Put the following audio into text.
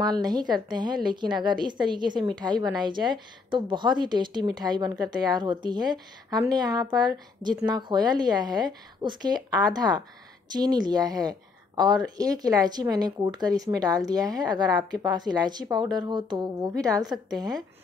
नहीं करते हैं, लेकिन अगर इस तरीके से मिठाई बनाई जाए तो बहुत ही टेस्टी मिठाई बनकर तैयार होती है। हमने यहाँ पर जितना खोया लिया है उसके आधा चीनी लिया है और एक इलायची मैंने कूट कर इसमें डाल दिया है। अगर आपके पास इलायची पाउडर हो तो वो भी डाल सकते हैं।